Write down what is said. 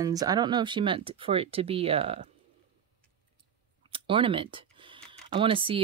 I don't know if she meant for it to be a ornament. I want to see.